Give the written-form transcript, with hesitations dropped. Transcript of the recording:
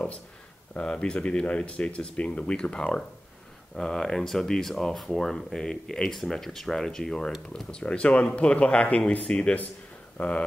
Vis-a-vis the United States as being the weaker power. And so these all form a asymmetric strategy or a political strategy. So on political hacking, we see this.